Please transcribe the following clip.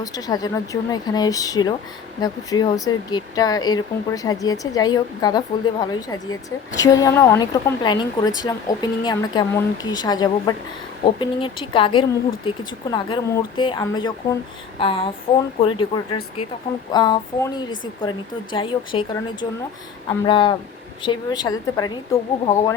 হাউসটা সাজানোর জন্য এখানে এসেছিল। দেখো ট্রি হাউসের গেটটা এরকম করে সাজিয়েছে। যাই হোক, গাঁদা ফুল দিয়ে ভালোই সাজিয়েছে। অ্যাকচুয়ালি আমরা অনেক রকম প্ল্যানিং করেছিলাম ওপেনিংয়ে আমরা কেমন কি সাজাবো, বাট ওপেনিংয়ের ঠিক আগের মুহূর্তে, কিছুক্ষণ আগের মুহূর্তে আমরা যখন ফোন করি ডেকোরেটার্সকে, তখন ফোনই রিসিভ করেনি। তো যাই হোক, সেই কারণের জন্য আমরা সেইভাবে সাজাতে পারিনি। তবু ভগবানের।